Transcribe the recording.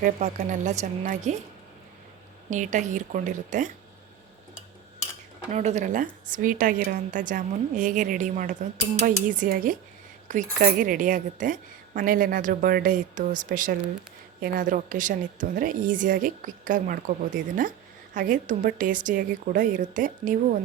ಪಾಕನೆಲ್ಲ ಚೆನ್ನಾಗಿ ನೀಟಾಗಿ ಹೀರ್ಕೊಂಡಿರುತ್ತೆ. ನೋಡಿದ್ರಲ್ಲ, ಸ್ವೀಟಾಗಿರೋವಂಥ ಜಾಮೂನ್ ಹೇಗೆ ರೆಡಿ ಮಾಡೋದು, ತುಂಬ ಈಸಿಯಾಗಿ ಕ್ವಿಕ್ಕಾಗಿ ರೆಡಿ ಆಗುತ್ತೆ. ಮನೇಲಿ ಏನಾದರೂ ಬರ್ಡೇ ಇತ್ತು, ಸ್ಪೆಷಲ್ ಏನಾದರೂ ಒಕೇಶನ್ ಇತ್ತು ಅಂದರೆ ಈಸಿಯಾಗಿ ಕ್ವಿಕ್ಕಾಗಿ ಮಾಡ್ಕೋಬೋದು ಇದನ್ನು. ಹಾಗೆ ತುಂಬ ಟೇಸ್ಟಿಯಾಗಿ ಕೂಡ ಇರುತ್ತೆ. ನೀವು.